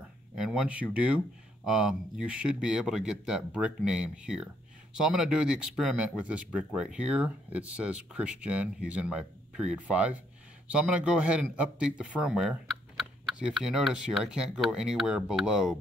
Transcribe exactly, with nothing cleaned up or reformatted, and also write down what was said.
And once you do, um, you should be able to get that brick name here. So I'm gonna do the experiment with this brick right here. It says Christian, he's in my period five. So I'm gonna go ahead and update the firmware. See if you notice here, I can't go anywhere below.